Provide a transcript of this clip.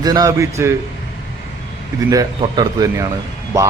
Anjana beach ഇതിന്റെ തൊട്ടടുത്ത് തന്നെയാണ്.